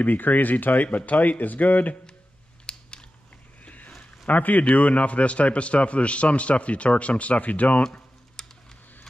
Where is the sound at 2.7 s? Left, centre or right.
Left.